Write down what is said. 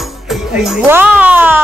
Wow!